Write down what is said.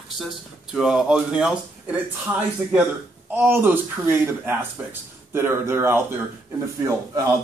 Access to everything else, and it ties together all those creative aspects that are out there in the field.